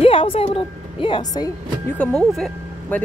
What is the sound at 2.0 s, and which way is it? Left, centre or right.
Speech, centre.